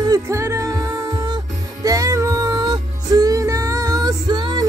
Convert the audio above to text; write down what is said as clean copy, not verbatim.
から。でも素直さ。